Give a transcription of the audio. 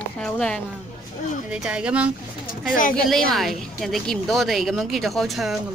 係好靚啊！人哋就係咁樣喺度，跟住匿埋，人哋見唔到我哋咁樣，跟住就開槍咁。